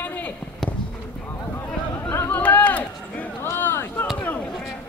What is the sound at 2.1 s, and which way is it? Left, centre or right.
Chatter, left.